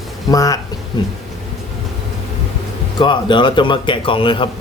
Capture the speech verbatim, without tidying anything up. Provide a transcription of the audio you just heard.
มาก ก็เดี๋ยวเราจะมาแกะกล่องเลยครับ